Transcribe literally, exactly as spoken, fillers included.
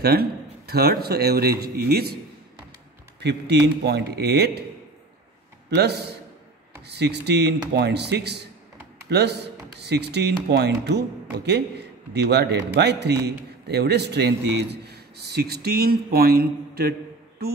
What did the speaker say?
Second, third. So average is fifteen point eight plus sixteen point six plus sixteen point two, okay, divided by three. The average strength is sixteen point two.